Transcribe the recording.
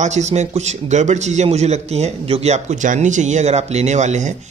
5 इसमें कुछ गड़बड़ चीज़ें मुझे लगती हैं जो कि आपको जाननी चाहिए अगर आप लेने वाले हैं।